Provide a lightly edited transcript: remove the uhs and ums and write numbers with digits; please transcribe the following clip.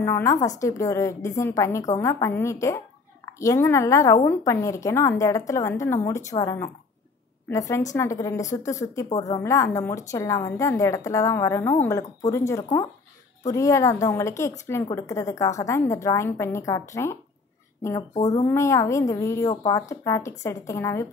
பண்ணோன்னா ஃபஸ்ட்டு இப்படி ஒரு டிசைன் பண்ணிக்கோங்க. பண்ணிவிட்டு எங்கே நல்லா ரவுண்ட் பண்ணியிருக்கேனோ அந்த இடத்துல வந்து அந்த முடிச்சு வரணும். இந்த ஃப்ரெஞ்ச் நாட்டுக்கு ரெண்டு சுற்று சுற்றி போடுறோம்ல, அந்த முடிச்செல்லாம் வந்து அந்த இடத்துல தான் வரணும். உங்களுக்கு புரிஞ்சிருக்கும். புரியாதவங்களுக்கு எக்ஸ்பிளைன் கொடுக்கறதுக்காக தான் இந்த ட்ராயிங் பண்ணி காட்டுறேன். நீங்கள் பொறுமையாகவே இந்த வீடியோ பார்த்து ப்ராக்டிக்ஸ் எடுத்தீங்கன்னாவே.